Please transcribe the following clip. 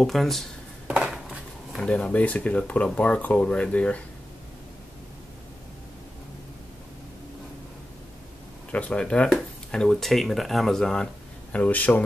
Opens, and then I basically just put a barcode right there, just like that, and it would take me to Amazon and it will show me.